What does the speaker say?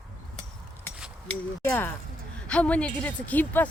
야, 할머니 그래서 김밥.